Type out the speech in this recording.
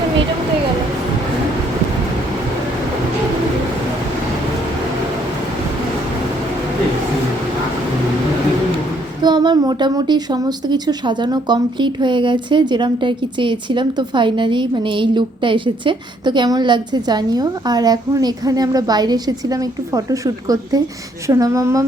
মেয়েটা কোথায় গেল? তো আমার মোটামুটি সমস্ত কিছু সাজানো কমপ্লিট হয়ে গেছে, যেরমটা আর কি চেয়েছিলাম। তো ফাইনালি মানে এই লুকটা এসেছে। তো কেমন লাগছে জানিও। আর এখন এখানে আমরা বাইরে এসেছিলাম একটু ফটোশ্যুট করতে। সোনা মাম্মাম।